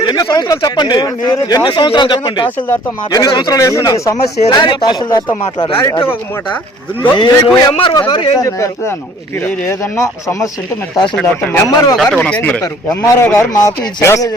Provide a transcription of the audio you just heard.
ఎన్ని సంవత్సరాలు చెప్పండి, ఎన్ని సంవత్సరాలు చెప్పండి, తహసీల్దార్తో ఎన్ని సంవత్సరాలు వేస్తున్నారు? మీ సమస్య ఏదైనా తహసీల్దార్తో మాట్లాడండి. క్లారిటీ ఒక మాట. మీకు ఎంఆర్ఓ గారు ఏం చెప్పారు? చెప్తాను. మీరు ఏదన్నా సమస్య ఉంటే మీరు తహసీల్దార్తో ఎంఆర్ఓ గారు మీకు ఏం చెప్పారు? ఎంఆర్ఓ గారు మాకు ఈ సర్వే.